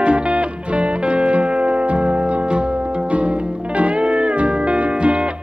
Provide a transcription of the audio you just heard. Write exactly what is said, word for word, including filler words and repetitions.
(no speech)